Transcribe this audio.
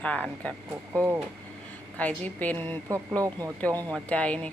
ทานกับโกโก้ ใครที่เป็นพวกโรคหัวใจนี่